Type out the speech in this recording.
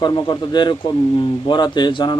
কর্মকর্তাদের বরাতে জানানো।